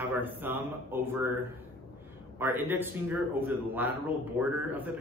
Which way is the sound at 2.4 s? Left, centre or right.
Centre.